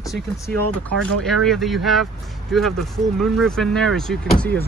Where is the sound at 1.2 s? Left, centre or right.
Centre.